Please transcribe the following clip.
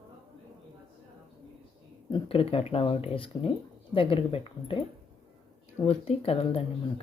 ఇక్కడికి అట్లా ఒకటి వేసుకుని దగ్గరికి పెట్టుకుంటే ఒత్తి కదలదండి మనకు.